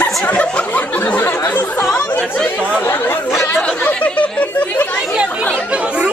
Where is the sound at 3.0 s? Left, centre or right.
Left.